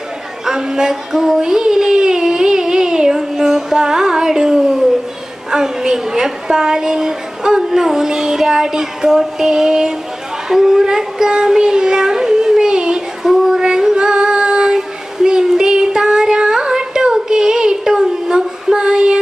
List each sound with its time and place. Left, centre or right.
0.5 s child singing: centre
3.7 s a sound: centre
5.5 s a woman's voice: centre
10.5 s child singing: centre
13.2 s female singing: centre